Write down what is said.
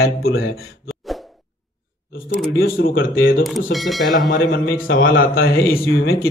Helpful है। दोस्तों video शुरू करते हैं। दोस्तों सबसे पहला हमारे मन में एक सवाल आता है, ईसीयू में।